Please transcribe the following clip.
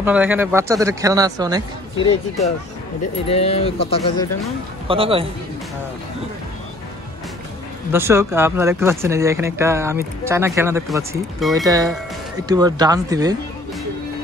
আপনারা এখানে বাচ্চাদের খেলনা আছে অনেক। কিরে কি কাজ? এটা কথা কয়, এটা না কথা কয়। দর্শক আপনারা দেখতে পাচ্ছেন যে এখানে একটা আমি চায়না খেলনা দেখতে পাচ্ছি। তো এটা একটু ডান্স দিবে।